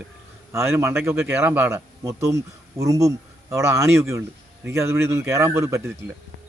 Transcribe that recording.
അതിന് മണ്ടയ്ക്കൊക്കെ കയറാൻ പാടാ, മൊത്തവും ഉറുമ്പും അവിടെ ആണിയൊക്കെ ഉണ്ട്. എനിക്ക് അതുവഴി ഇതൊന്നും കയറാൻ പോലും പറ്റത്തില്ല.